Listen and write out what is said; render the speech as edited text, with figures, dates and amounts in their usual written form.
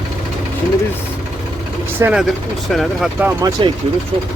Şimdi biz 2 senedir, 3 senedir hatta maça ekiyoruz. Çok